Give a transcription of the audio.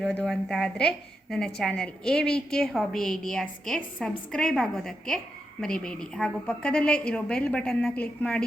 ಇರೋದು ಅಂತ ಆದರೆ ನನ್ನ channel AVK hobby ಐಡಿಯಾಸ್ಗೆ subscribe ಆಗೋದಕ್ಕೆ ಮರಿಬೇಡಿ ಹಾಗೂ ಪಕ್ಕದಲ್ಲೇ ಇರೋ ಬೆಲ್ ಬಟನ್ನ ಕ್ಲಿಕ್ ಮಾಡಿ.